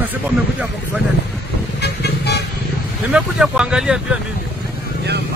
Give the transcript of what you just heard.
Nasema umekuja hapa kufanya nini? Nimekuja kuangalia pia mimi.